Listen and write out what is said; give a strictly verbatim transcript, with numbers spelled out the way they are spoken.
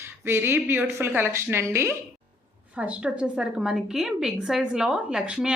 Very beautiful collection అండి. First వచ్చేసరికి మనకి బిగ్ సైజ్లో లక్ష్మీ.